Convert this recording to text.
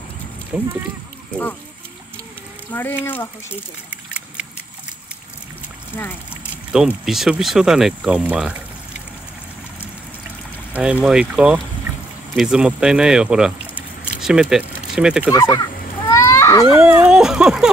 どんぐり。うん。丸いのが欲しいけど。ない。どんびしょびしょだねっか、お前。はい、もう行こう。水もったいないよ、ほら。閉めて、閉めてください。おお。